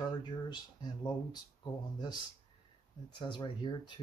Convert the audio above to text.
Chargers and loads go on this. It says right here to